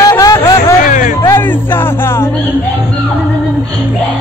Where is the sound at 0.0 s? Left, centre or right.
Left.